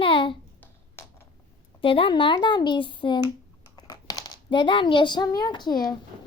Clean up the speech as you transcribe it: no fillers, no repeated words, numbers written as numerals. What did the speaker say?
Dedem nereden bilsin? Dedem yaşamıyor ki.